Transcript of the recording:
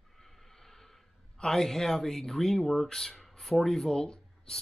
I have a Greenworks 40 volt